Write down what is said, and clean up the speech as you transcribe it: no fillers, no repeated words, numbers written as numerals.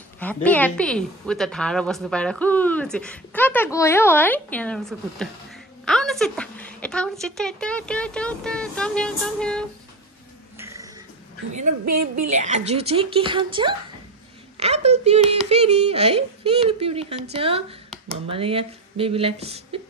Happy happy. ऊ त ठाडो बस्नु पाएर खुसी। कता गयो है? यहाँ उसको खुट्टा। आउनुहोस् यता, यता आउनुहोस्, यता यता यता यता यता। Come here, come here. मेरो बेबीले आज चाहिँ के खान्छ? एप्पल प्युरी फेरि है, फेरि प्युरी खान्छ। मम्माले यहाँ बेबीलाई।